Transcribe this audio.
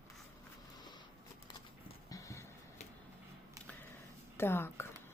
Так.